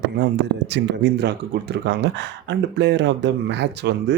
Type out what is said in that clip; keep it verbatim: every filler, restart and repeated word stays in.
பார்த்தீங்கன்னா வந்து ரச்சின் ரவீந்திராவுக்கு கொடுத்துருக்காங்க. And player of the match வந்து.